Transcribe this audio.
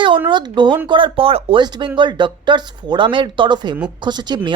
অনুরোধ গ্রহণ করার পর ওয়েস্ট বেঙ্গল ডক্টরস ফোরামের তরফে মুখ্য সচিব।